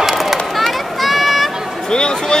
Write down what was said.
잘했다. 종영 수고.